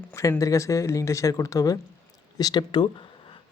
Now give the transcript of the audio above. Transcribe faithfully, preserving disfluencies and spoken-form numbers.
ফ্রেন্ডদের কাছে লিঙ্কটা শেয়ার করতে হবে। Step two.